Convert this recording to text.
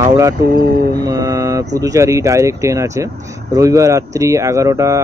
Howrah to Puducherry direct train আছে রবিবার রাত্রি 11টা।